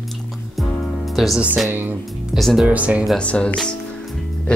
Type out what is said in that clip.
There's a saying, isn't there a saying that says,